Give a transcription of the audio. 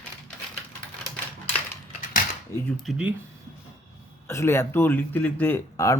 এই যুক্তিটি আসলে এত লিখতে লিখতে আর।